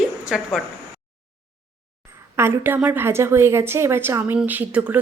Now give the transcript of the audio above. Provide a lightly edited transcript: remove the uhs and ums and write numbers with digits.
চটপট। আলুটা আমার ভাজা হয়ে গেছে, এবার চাউমিন সিদ্ধগুলো।